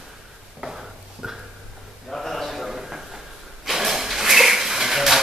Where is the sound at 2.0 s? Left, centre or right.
Centre.